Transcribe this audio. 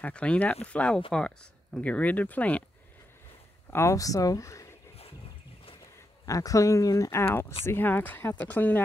I cleaned out the flower parts. I'm getting ready to plant. Also, I cleaning out. See how I have to clean